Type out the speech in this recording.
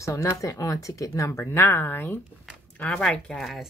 So nothing on ticket number 9. All right, guys.